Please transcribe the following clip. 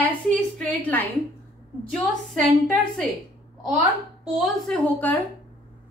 ऐसी straight line जो centre से और पोल से होकर।